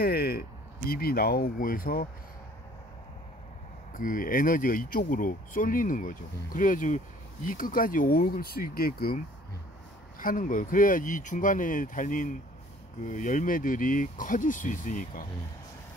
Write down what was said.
잎이 나오고 해서 그 에너지가 이쪽으로 쏠리는 거죠. 그래가지고 이 끝까지 올 수 있게끔 하는 거예요. 그래야 이 중간에 달린 그 열매들이 커질 수 있으니까.